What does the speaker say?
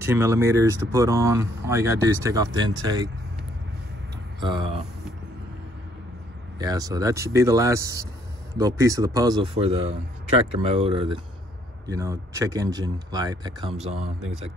10 millimeters to put on. All you gotta do is take off the intake. Yeah, so that should be the last little piece of the puzzle for the tractor mode, or the, you know, check engine light that comes on. I think it's like